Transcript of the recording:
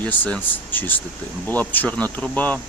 Є сенс чистити. Була б чорна труба,